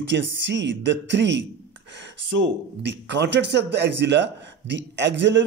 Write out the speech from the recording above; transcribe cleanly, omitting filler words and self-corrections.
You can see the three. So the contents of the axilla, the axillary.